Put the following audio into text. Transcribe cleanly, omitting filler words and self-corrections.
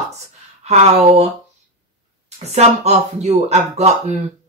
How some of you have gotten.